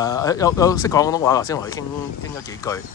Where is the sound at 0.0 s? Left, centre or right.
Centre.